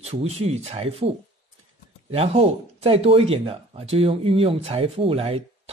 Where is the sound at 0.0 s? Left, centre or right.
Right.